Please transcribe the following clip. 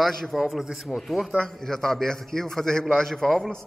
De válvulas desse motor, tá? Ele já está aberto aqui, vou fazer a regulagem de válvulas.